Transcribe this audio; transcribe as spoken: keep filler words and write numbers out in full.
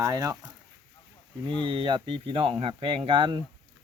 ายเนาะ ที่มีญาติพี่น้องหักแพงกัน